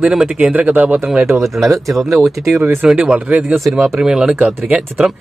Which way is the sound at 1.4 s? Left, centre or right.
Centre.